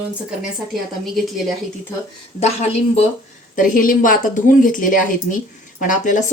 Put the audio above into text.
लोणचं करण्यासाठी आता मी घेतलेले आहे तिथं 10 लिंब. तर हे लिंब आता धुवून घेतलेले आहेत मी, पण आपल्याला.